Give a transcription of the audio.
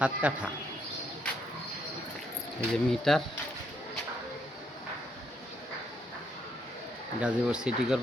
7 কাঠা। এই যে মিটার, গাজীপুর সিটি।